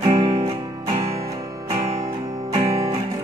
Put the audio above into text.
(no speech)